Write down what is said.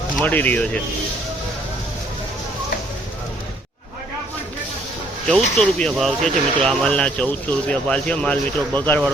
મળી રહ્યો છે. 1400 રૂપિયા ભાવ છે મિત્રો આ માલના, 1400 રૂપિયા ભાવ છે. માલ મિત્રો બગાડવાળો.